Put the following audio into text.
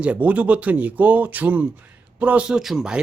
이제 모드 버튼이 있고 줌 플러스 줌.